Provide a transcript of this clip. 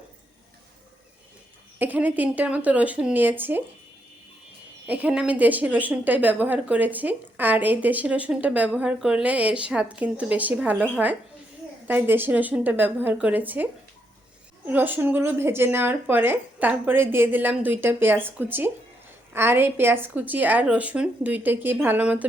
এখানে তিনটার মতো রসুন নিয়েছি। এখানে আমি দেশি রসুনটাই ব্যবহার করেছি, আর এই দেশি রসুনটা ব্যবহার করলে এর স্বাদ কিন্তু বেশি ভালো হয়, তাই দেশি রসুনটা ব্যবহার করেছি। রসুনগুলো ভেজে নেওয়ার পরে তারপরে দিয়ে দিলাম দুইটা পেঁয়াজ কুচি। আর এই পেঁয়াজ কুচি আর রসুন দুইটাকে ভালো মতো